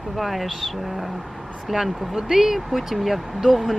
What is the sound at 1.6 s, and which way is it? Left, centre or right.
Speech, centre.